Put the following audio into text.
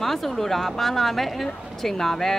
မဆိုလိုတာပါလာမဲ့အချိန်မှာပဲ။